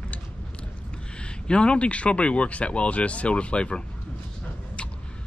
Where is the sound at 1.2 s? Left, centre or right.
Left.